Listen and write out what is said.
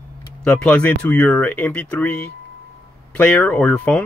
that plugs into your MP3 player or your phone.